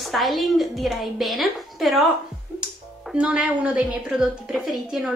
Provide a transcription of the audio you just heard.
Styling direi bene, però non è uno dei miei prodotti preferiti e non